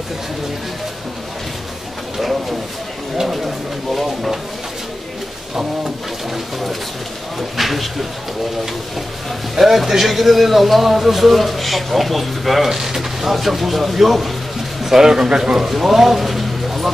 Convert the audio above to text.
Evet, teşekkür ederiz. Allah razı olsun. Tam bozukluk veremez. Ne yapacak, bozukluk yok. Say bakalım kaç para var? Yok.